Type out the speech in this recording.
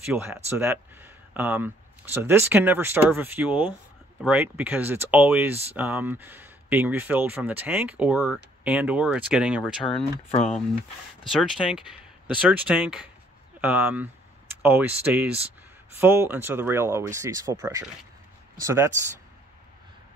Fuel hat. So this can never starve of fuel, right? Because it's always being refilled from the tank, or it's getting a return from the surge tank. The surge tank always stays full, and so the rail always sees full pressure. So that's